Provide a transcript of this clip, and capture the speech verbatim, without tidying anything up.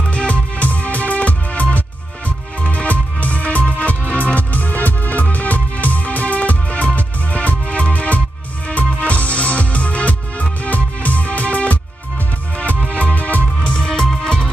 (no speech)